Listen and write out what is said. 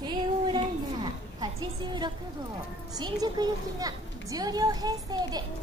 京王ライナー86号新宿行きが10両編成で。